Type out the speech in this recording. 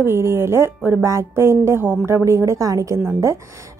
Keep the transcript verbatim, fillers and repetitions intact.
വീഡിയോയിൽ ഒരു back പെയിനിന്റെ home റെമഡിയും കൂടി കാണിക്കുന്നുണ്ട്.